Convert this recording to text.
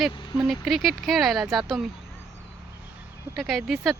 म्हणे क्रिकेट खेळायला जातो मी. कुठं काय दिसत.